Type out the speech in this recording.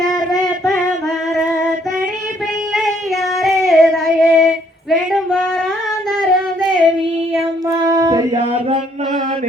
வேப்ப மரத்தடி பிள்ளையாரே தாயே வேண்டும் வராந்தரும் தேவி அம்மா. செய்யாதன்னானே.